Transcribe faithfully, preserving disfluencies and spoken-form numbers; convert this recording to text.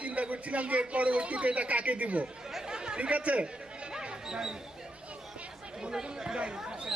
চিন্তা করছিলাম যে এর পরবর্তীতে এটা কাকে দিব, ঠিক আছে।